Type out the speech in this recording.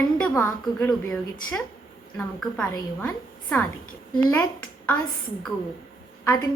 രണ്ട് വാക്കുകൾ ഉപയോഗിച്ച് നമുക്ക് പറയുവാൻ സാധിക്കും. Let us go. അതിന്റെ